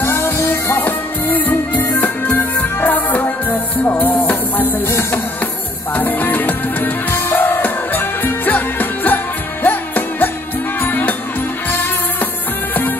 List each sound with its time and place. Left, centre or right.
0.0 s music: left
5.9 s music: left